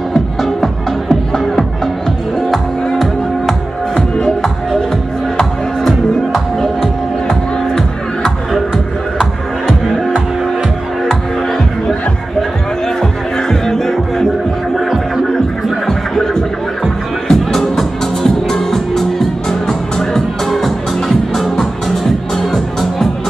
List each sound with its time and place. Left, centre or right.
0.1 s music: centre
4.2 s music: centre
7.2 s music: centre
9.2 s music: centre
11.1 s music: centre
15.9 s music: centre